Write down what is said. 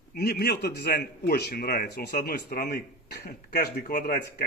Мне вот этот дизайн очень нравится. Он, с одной стороны, каждый квадратик.